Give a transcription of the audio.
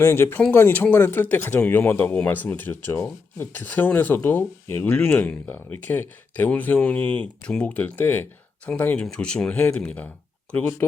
이제 편관이 천간에 뜰 때 가장 위험하다고 말씀을 드렸죠. 세운에서도 을유년입니다. 이렇게 대운 세운이 중복될 때 상당히 좀 조심을 해야 됩니다. 그리고 또